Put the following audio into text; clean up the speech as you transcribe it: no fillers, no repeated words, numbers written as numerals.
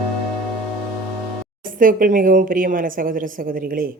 கிறிஸ்துவுக்குள் மிகவும் பிரியமான சகோதர சகோதரிகளே,